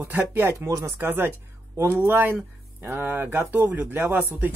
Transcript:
Вот опять, можно сказать, онлайн готовлю для вас вот эти.